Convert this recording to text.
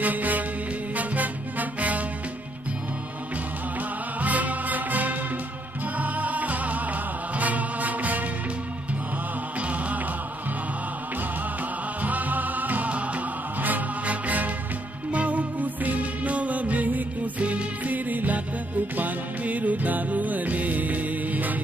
මව් කුසින් නොව මිහි කුසින් සිරිලක උපන් විරු දරුවනේ.